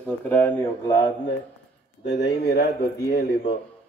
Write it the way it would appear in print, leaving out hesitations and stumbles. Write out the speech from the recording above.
Hranio gladne, da i mi rado dijelimo.